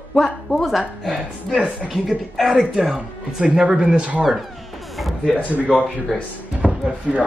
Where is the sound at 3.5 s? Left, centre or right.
Centre.